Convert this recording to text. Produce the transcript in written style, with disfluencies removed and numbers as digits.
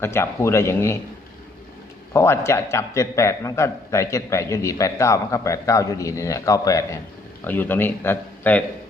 ก็จับคู่ได้อย่างนี้ เพราะว่าจะจับ78มันก็ได้78อยู่ดี89มันก็89อยู่ดีเนี่ย98เนี่ยเอาอยู่ตรงนี้แต่